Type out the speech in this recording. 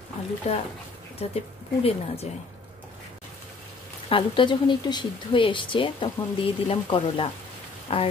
আলুটা যাতে পুড়ে না যায়। আলুটা যখন একটু সিদ্ধ হয়ে এসছে তখন দিয়ে দিলাম করলা। আর